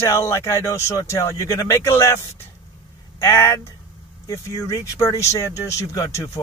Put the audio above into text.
Like I know Sawtelle, you're going to make a left, and if you reach Bernie Sanders, you've gone too far.